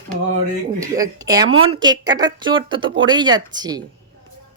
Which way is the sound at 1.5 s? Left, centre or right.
Right.